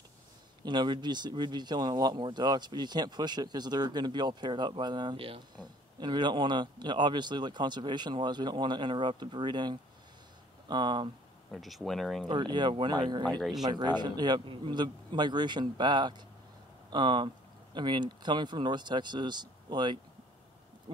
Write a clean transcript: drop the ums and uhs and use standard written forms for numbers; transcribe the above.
You know, we'd be killing a lot more ducks, but you can't push it because they're going to be all paired up by then. Yeah. And we don't want to, you know, obviously, like conservation-wise, we don't want to interrupt the breeding. Or just wintering. Or, yeah, wintering or migration. Yeah, the migration back. I mean, coming from North Texas, like,